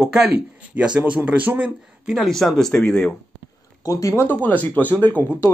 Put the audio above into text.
Cali y hacemos un resumen finalizando este video. Continuando con la situación del conjunto